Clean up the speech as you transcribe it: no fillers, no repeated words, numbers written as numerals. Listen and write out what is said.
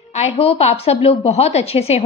I hope आप सब लोग बहुत अच्छे से।